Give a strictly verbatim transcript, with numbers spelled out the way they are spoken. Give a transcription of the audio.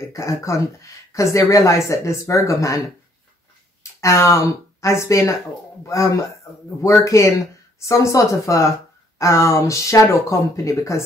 Because they realize that this Virgo man um, has been um, working some sort of a um, shadow company, because.